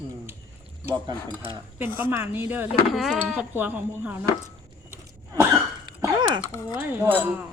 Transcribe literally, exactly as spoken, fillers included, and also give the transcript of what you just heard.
อืมบอกกันเป็นห้า เป็นประมาณนี้เด้อท่านผู้ชมครอบครัวของพวกเราเนาะโอ้ย ก็